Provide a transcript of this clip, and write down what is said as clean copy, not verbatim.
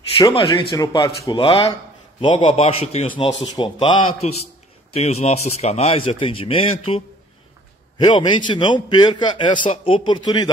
Chama a gente no particular, logo abaixo tem os nossos contatos, tem os nossos canais de atendimento. Realmente não perca essa oportunidade.